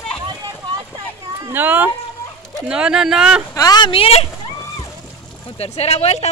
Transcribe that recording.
No, no, no, no. Ah, mire. Con tercera vuelta.